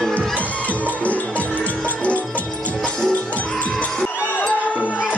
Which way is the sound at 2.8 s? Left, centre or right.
Centre.